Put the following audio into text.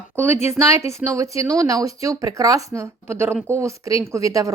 Коли дізнаєтесь нову ціну на ось цю прекрасну подарункову скриньку від Аврори.